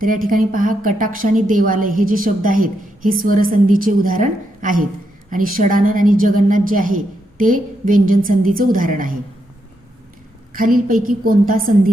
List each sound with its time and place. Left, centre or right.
0.0 s a woman's voice: right
10.5 s a woman's voice: right